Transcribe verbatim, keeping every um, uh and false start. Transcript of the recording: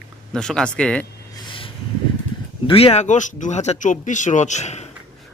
দর্শক, আজকে দুই আগস্ট দু হাজার চব্বিশ রোজ।